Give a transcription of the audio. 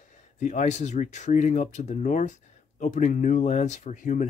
The ice is retreating up to the north, opening new lands for human